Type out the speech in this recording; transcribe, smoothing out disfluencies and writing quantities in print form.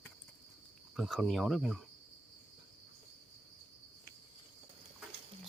เพิ่งข้าวเหนียวเด้อพี่น้อง